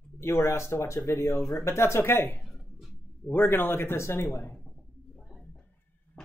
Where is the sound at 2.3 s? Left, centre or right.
Centre.